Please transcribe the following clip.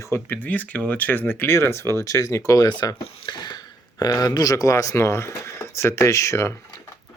Ход підвіски, величезний кліренс, величезні колеса. Дуже класно це те, що